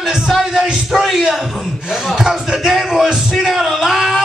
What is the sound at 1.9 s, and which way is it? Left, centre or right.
Speech, centre.